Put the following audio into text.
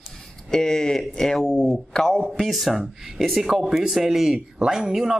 É o Karl Pearson. Esse Karl Pearson, ele lá em